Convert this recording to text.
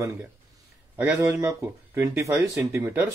बन गया। आ गया समझ में आपको? 25 सेंटीमीटर।